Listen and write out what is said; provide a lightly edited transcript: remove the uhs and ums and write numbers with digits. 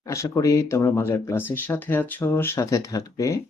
আশা করি তোমরা মজার ক্লাসের সাথে আছো, সাথে থাকবে।